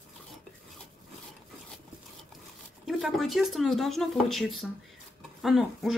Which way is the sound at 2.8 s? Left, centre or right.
Centre.